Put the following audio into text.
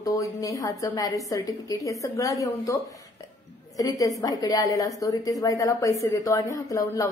नेहाचं marriage certificate हे सगळं घेऊन तो रितेश भाईकडे आलेला असतो. रितेश भाई त्याला पैसे देतो आणि हकलावून लावतो.